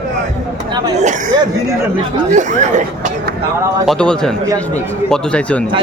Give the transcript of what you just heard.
কত বলছেন? কত চাইছে উনি?